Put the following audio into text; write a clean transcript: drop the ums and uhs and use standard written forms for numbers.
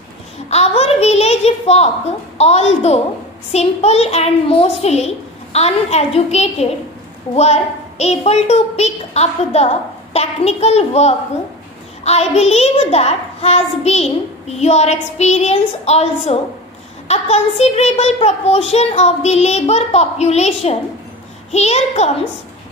Our village folk, although simple and mostly uneducated, were able to pick up the technical work. I believe that has been your experience also. A considerable proportion of the labor population here comes